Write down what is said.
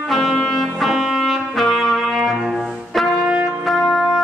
(no speech)